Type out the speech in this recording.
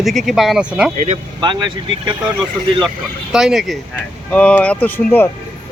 এদিকে কি বাগান আছে না? এটা বাংলাদেশের বিখ্যাত নরসিংদীর লটকন। তাই নাকি? হ্যাঁ। ও, এত সুন্দর।